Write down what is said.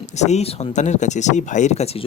সেই সন্তানের কাছে, সেই ভাইয়ের কাছে।